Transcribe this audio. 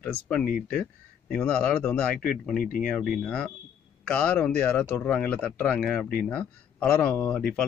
Press பண்ணிவிட்டு நீங்கள் வந்து அலாரத்தை வந்து ஆக்டிவேட் பண்ணிட்டீங்க அப்படின்னா காரை வந்து யாராவது தொடுறாங்க இல்லை தட்டுறாங்க அப்படின்னா அலாரம் டிஃபால்ட்.